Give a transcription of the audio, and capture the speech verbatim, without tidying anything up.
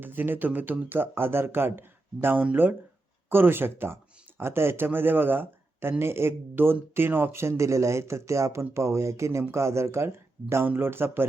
पद्धतीने तुम्ही तुमचं आधार कार्ड डाउनलोड करू शकता. आता याच्यामध्ये बघा, त्यांनी एक, दोन, तीन ऑप्शन दिलेले आहेत, तर ते आपण पाहूया की नेमकं आधार कार्ड डाउनलोडचा पर्याय.